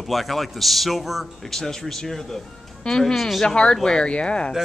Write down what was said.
Black. I like the silver accessories here. The hardware, yeah.